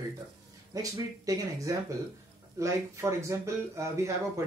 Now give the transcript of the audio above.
Filter. Next we take an example. Like for example, we have a